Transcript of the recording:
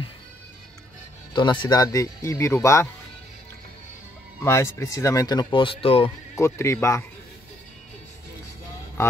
Estou na cidade de Ibirubá, mais precisamente no posto Cotribá.